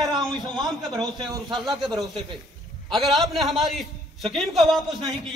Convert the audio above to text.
रहा हूँ इस अवाम के भरोसे और उस अल्लाह के भरोसे पे, अगर आपने हमारी स्कीम को वापस नहीं किया।